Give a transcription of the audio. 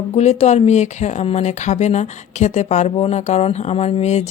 সবগুলি তো আর মেয়ে মানে খাবে না, খেতে পারবো না, কারণ আমার মেয়ে।